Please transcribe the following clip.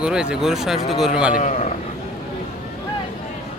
গরু, এই যে গরুর সঙ্গে শুধু গরুর মালিক।